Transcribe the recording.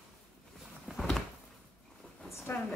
Stand.